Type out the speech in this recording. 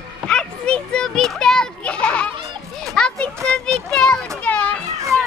Ak si chcú bytelke. Asi chcú bytelke.